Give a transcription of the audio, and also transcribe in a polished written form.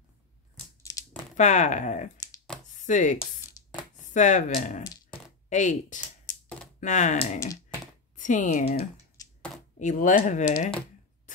5, 6, 7, 8, 9, 10, 11,